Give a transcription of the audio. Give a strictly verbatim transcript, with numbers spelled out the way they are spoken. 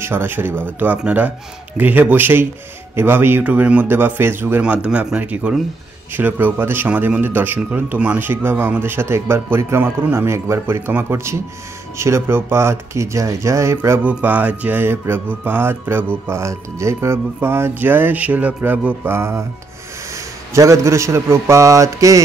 সরাসরিভাবে। তো আপনারা গৃহে বসেই এভাবে ইউটিউবের মধ্যে বা ফেসবুকের মাধ্যমে আপনারা কী করুন, শ্রীল প্রভুপাদের সমাধি মন্দির দর্শন করুন। তো মানসিকভাবে আমাদের সাথে একবার পরিক্রমা করুন। আমি একবার পরিক্রমা করছি। শ্রীল প্রভুপাদ কি জয়, জয় প্রভুপাদ, জয় প্রভুপাদ, প্রভুপাদ জয় প্রভুপাদ, জয় শ্রীল প্রভুপাদ, জগৎগুরু শ্রীল প্রভুপাদ কে।